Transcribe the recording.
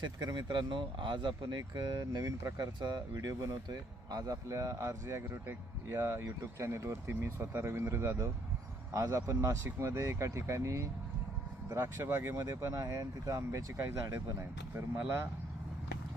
शेतकरी मित्रांनो, आज आपण एक नवीन प्रकारचा व्हिडिओ बनवतोय. आज आपल्या RG agrotech या यूट्यूब चॅनेलवरती मी स्वतः रवींद्र जाधव. आज आपण नाशिकमध्ये एका ठिकाणी द्राक्ष बागेमध्ये पण आहे आणि तिथं आंब्याची काही झाडे पण आहेत. तर मला